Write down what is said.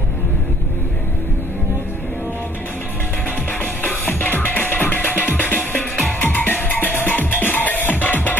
(no speech)